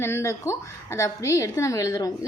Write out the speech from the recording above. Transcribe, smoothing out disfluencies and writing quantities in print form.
என்ன இருக்கோ அதை அப்படியே எடுத்து நம்ம எழுதுகிறோம்.